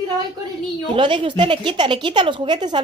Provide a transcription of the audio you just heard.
Graba ahí con el niño. Y lo deje usted, le quita los juguetes al